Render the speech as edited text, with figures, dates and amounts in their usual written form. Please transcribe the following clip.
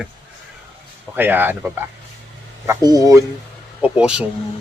O kaya ano pa ba? Raccoon, opossum.